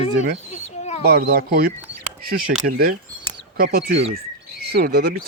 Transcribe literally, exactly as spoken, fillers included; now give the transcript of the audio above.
Bardağa koyup şu şekilde kapatıyoruz. Şurada da bir